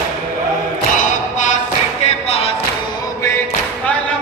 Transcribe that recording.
अब्बास के बाजू में।